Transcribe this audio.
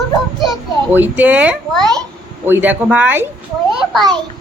ওইতে, ওই দেখো ভাই।